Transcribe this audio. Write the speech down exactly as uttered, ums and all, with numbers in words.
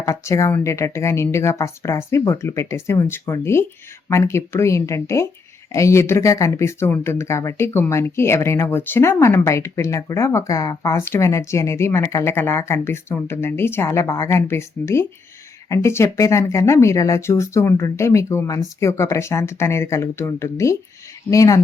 పచ్చగా ఉండేటట్టుగా నిండుగా పసుపు రాసి బొట్లు పెట్టేసి ఉంచుకోండి. మనకి ఎప్పుడు ఏంటంటే ఎదురుగా కనిపిస్తూ ఉంటుంది కాబట్టి గుమ్మానికి ఎవరైనా వచ్చినా, మనం బయటకు వెళ్ళినా కూడా ఒక పాజిటివ్ ఎనర్జీ అనేది మన కళ్ళకి అలా కనిపిస్తూ ఉంటుందండి. చాలా బాగా అనిపిస్తుంది. అంటే చెప్పేదానికన్నా మీరు అలా చూస్తూ ఉంటుంటే మీకు మనసుకి ఒక ప్రశాంతత అనేది కలుగుతూ ఉంటుంది. నేను.